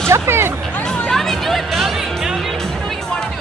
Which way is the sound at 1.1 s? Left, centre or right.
Centre.